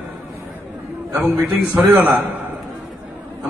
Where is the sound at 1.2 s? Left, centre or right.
Right.